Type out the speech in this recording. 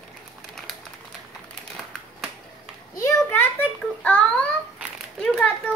You got the